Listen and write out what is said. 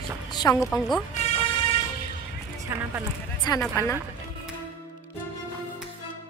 সঙ্গপঙ্গ ছানাপানা। ছানাপানা।